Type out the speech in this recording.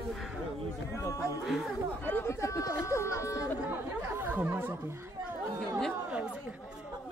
엄마 자리야. 이게 언니?